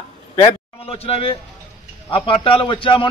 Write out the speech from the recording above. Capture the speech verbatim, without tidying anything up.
పెద్ద వచ్చినవి ఆ పట్టాలు వచ్చామంటే.